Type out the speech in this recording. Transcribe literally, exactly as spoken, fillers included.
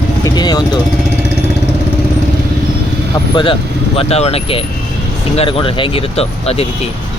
ಸಿಟಿನೇ ಒಂದು ಹಬ್ಬದ ವಾತಾವರಣಕ್ಕೆ ಸಿಂಗಾರಗೊಂಡ್ರೆ ಹೇಗಿರುತ್ತೋ ಅದೇ ರೀತಿ.